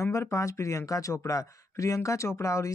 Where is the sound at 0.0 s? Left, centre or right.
Left.